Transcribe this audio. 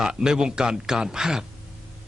ในวงการการแพทย์